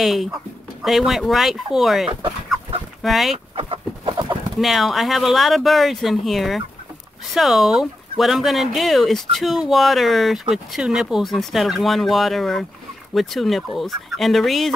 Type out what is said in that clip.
They went right for it, right? Now, I have a lot of birds in here, so what I'm going to do is two waterers with two nipples instead of one waterer with two nipples. And the reason